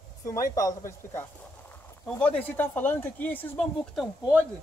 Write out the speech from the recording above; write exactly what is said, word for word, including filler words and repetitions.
Filmar em pausa para explicar. Então o Valdeci tá falando que aqui esses bambu que estão podres,